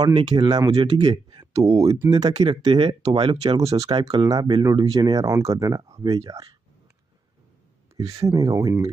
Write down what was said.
और नहीं खेलना है मुझे, ठीक है। तो इतने तक ही रखते हैं। तो भाई लोग चैनल को सब्सक्राइब करना, बेल नोटिफिकेशन यार ऑन कर देना। अबे यार फिर से मेगा विन मिल।